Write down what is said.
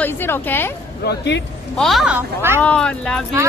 Is it okay? Rocket? Oh, Oh, love you.